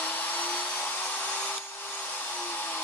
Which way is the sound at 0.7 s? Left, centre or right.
Left.